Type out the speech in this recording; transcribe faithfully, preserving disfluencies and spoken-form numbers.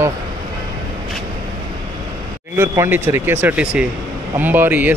Bengaluru Pondicherry K S R T C Ambari.